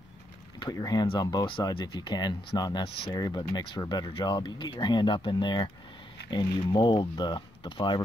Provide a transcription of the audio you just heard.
Put your hands on both sides if you can. It's not necessary, but it makes for a better job. You get your hand up in there and you mold the fiber.